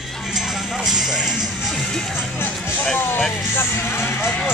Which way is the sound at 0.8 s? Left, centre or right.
Centre.